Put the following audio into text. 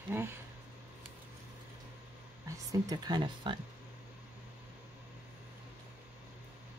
Okay. I just think they're kind of fun.